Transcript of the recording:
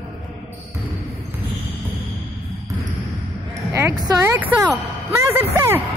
Έξω, έξω! Μάζεψε!